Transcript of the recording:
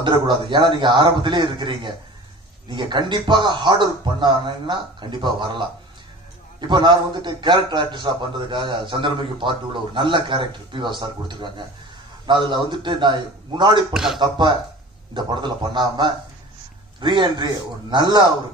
வந்துடக்கூடாது. ஏன்னா நீங்க ஆரம்பத்திலே இருக்கிறீங்க. நீங்க கண்டிப்பாக ஹார்ட் ஒர்க் பண்ணாங்கன்னா கண்டிப்பா வரலாம். இப்போ நான் வந்துட்டு கேரக்டர் ஆர்டிஸ்டா பண்றதுக்காக சந்திரமுகி பார்ட் 2ல ஒரு நல்ல கேரக்டர் பிவா சார் கொடுத்துருக்காங்க. நான் அதுல வந்துட்டு நான் முன்னாடி பண்ண தப்ப இந்த படத்துல பண்ணாம ரீஎன்ட்ரி ஒரு நல்ல ஒரு